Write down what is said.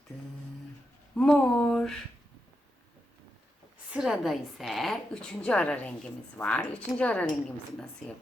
Mor. Sırada ise üçüncü ara rengimiz var. Üçüncü ara rengimizi nasıl yapıyoruz?